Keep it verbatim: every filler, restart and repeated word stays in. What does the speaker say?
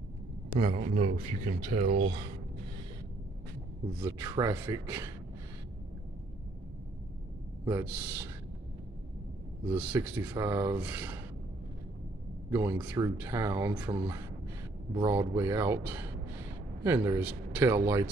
I don't know if you can tell the traffic. That's the sixty-five going through town from Broadway out, and there's tail lights.